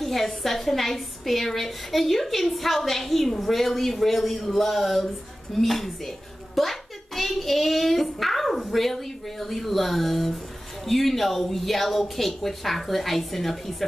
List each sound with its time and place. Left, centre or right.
0.0 s a woman's voice: centre